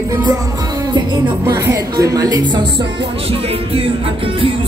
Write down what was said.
Wrong. Getting off my head with my lips on someone. She ain't you, I'm confused.